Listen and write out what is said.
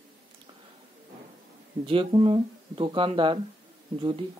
যে কোনো দোকানদার যদি।